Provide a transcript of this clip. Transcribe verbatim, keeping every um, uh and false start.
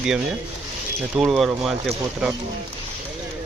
Medium છે ને ધૂળવાળો માલ છે ફોતરા.